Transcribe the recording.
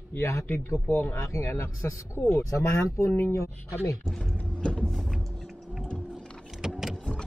Ihahatid ko po ang aking anak sa school. Samahan po ninyo kami.